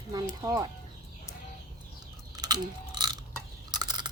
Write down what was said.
มันทอด